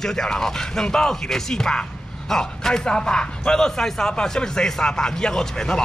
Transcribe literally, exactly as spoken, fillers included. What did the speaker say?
少掉啦吼，两包去卖四百，吼，开三百，我阁塞三百，啥物是三百？二仔五一遍好无？